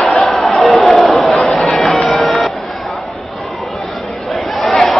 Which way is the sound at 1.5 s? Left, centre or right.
Centre.